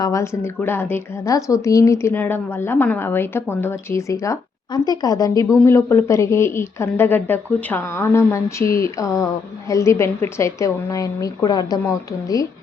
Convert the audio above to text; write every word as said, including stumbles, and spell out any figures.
కావాల్సింది కూడా అదే కదా. సో దీన్ని తినడం వల్ల మనం అవైతే పొందవచ్చు ఈజీగా. అంతేకాదండి, భూమి లోపల పెరిగే ఈ కందగడ్డకు చాలా మంచి హెల్దీ బెనిఫిట్స్ అయితే ఉన్నాయని మీకు కూడా అర్థమవుతుంది.